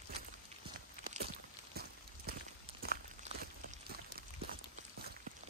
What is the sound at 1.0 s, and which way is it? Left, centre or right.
Walk, right.